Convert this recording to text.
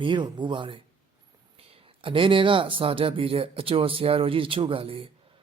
မေးတော်မူပါတယ်။အနေနဲ့ကစာတတ်ပြီးတဲ့အကျော်ဆရာတော်ကြီးတချို့ကလည်း။